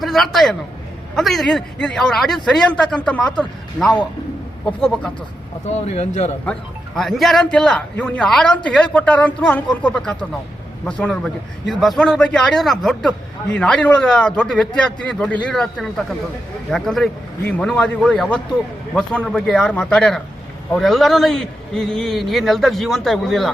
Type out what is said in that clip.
ಇದ್ರ ಅರ್ಥ ಏನು ಅಂದ್ರೆ ಇದು ಅವ್ರು ಆಡಿದ್ ಸರಿ ಅಂತಕ್ಕಂಥ ಮಾತು ನಾವು ಒಪ್ಕೋಬೇಕಾಗ್ತದೆ. ಅಥವಾ ಅವ್ರಿಗೆ ಅಂಜಾರ. ಅಂಜಾರ ಅಂತಿಲ್ಲ, ಇವು ನೀವು ಆಡ ಅಂತ ಹೇಳಿಕೊಟ್ಟಾರ ಅಂತಲೂ ಅನ್ಕೋಬೇಕಾಗ್ತದೆ ನಾವು ಬಸವಣ್ಣರ ಬಗ್ಗೆ. ಇದು ಬಸವಣ್ಣರ ಬಗ್ಗೆ ಆಡಿದ್ರೆ ನಾವು ದೊಡ್ಡ ಈ ನಾಡಿನೊಳಗೆ ದೊಡ್ಡ ವ್ಯಕ್ತಿ ಆಗ್ತೀನಿ, ದೊಡ್ಡ ಲೀಡರ್ ಆಗ್ತೀನಿ ಅಂತಕ್ಕಂಥದ್ದು. ಯಾಕಂದರೆ ಈ ಮನುವಾದಿಗಳು ಯಾವತ್ತೂ ಬಸವಣ್ಣರ ಬಗ್ಗೆ ಯಾರು ಮಾತಾಡ್ಯಾರ ಅವರೆಲ್ಲರೂ ಈ ಈ ಈ ನೆಲದಾಗ ಜೀವಂತ ಉಳಿದಿಲ್ಲ.